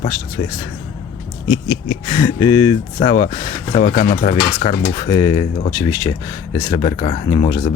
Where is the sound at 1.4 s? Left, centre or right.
Left.